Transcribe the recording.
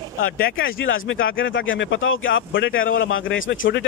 Deka HD लाजमी कहा करें ताकि हमें पता हो कि आप बड़े टायरों वाला मांग रहे हैं। इसमें छोटे।